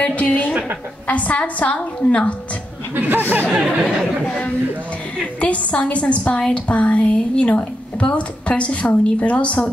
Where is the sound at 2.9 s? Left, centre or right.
Right.